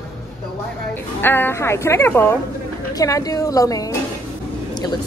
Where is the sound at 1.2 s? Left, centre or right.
Centre.